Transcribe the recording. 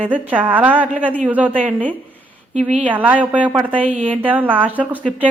చాలా వాటికి అది యూజ్ అవుతాయండి. ఇవి ఎలా ఉపయోగపడతాయి ఏంటి అని లాస్ట్ వరకు స్కిప్.